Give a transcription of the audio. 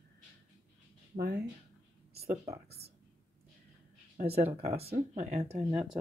My slip box, my Zettelkasten, my anti-net